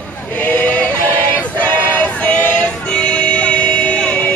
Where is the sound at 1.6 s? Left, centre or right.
Left.